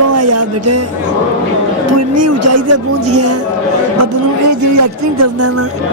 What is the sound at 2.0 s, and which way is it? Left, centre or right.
Speech, right.